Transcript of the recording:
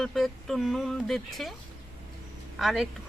অল্প একটু নুন দিচ্ছি আর একটু।